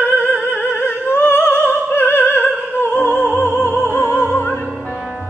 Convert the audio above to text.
Per noi.